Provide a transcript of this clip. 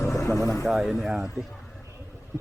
Sarap naman ang kain ni ate.